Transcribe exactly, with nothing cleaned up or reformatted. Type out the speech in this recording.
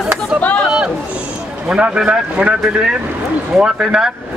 مناضلات، مناضلين، مواطنات.